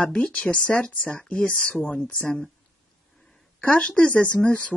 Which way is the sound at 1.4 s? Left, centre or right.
Left.